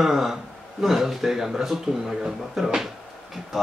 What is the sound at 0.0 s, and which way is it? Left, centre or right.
Mantra, centre.